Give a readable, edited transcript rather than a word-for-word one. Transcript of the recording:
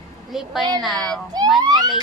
Lipay now. Manya.